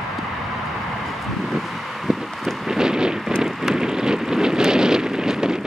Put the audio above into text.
(no speech)